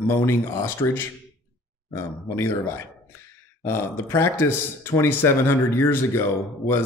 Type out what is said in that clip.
Moaning ostrich? Well, neither have I. The practice 2,700 years ago was